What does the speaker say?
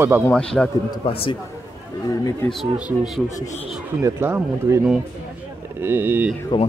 Pa gon mache latè m tou pase e mete sou nèt la, montre nou kòman.